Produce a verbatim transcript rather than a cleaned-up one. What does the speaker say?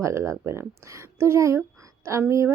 ভালো লাগবে না। তো যাই হোক, আমি এবার।